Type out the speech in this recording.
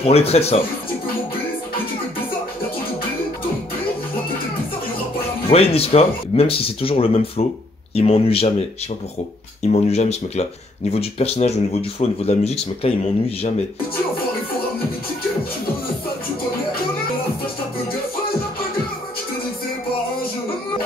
Pour les traits, ça. Vous voyez Niska, même si c'est toujours le même flow, il m'ennuie jamais. Je sais pas pourquoi. Il m'ennuie jamais ce mec-là. Au niveau du personnage, au niveau du flow, au niveau de la musique, ce mec-là, il m'ennuie jamais.